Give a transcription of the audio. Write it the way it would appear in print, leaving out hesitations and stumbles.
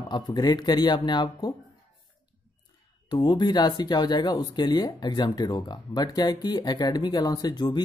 Upgrade करिए अपने आप को, तो वो भी राशि क्या हो जाएगा, उसके लिए एग्जेम्प्टेड होगा। बट क्या है कि एकेडमिक अलाउंसेज जो भी